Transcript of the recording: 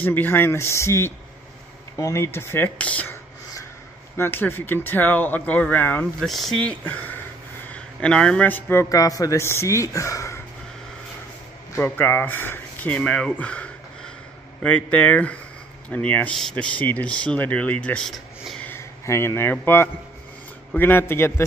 Behind the seat we'll need to fix. Not sure if you can tell, I'll go around. The seat, an armrest broke off of the seat. Broke off, came out right there. And yes, the seat is literally just hanging there. But we're gonna have to get this.